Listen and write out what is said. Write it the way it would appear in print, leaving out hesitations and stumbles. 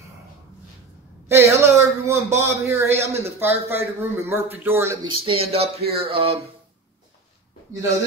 Hey, hello everyone. Bob here. Hey, I'm in the firefighter room at Murphy Door. Let me stand up here. You know,